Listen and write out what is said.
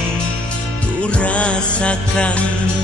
Ku rasakan.